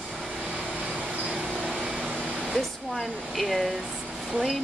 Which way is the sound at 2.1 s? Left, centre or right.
Right.